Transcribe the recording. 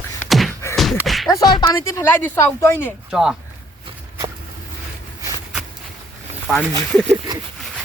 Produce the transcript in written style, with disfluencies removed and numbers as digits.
এ চল, পানিতে ফেলাই দিছ, উঠোই নে। চ। পানি।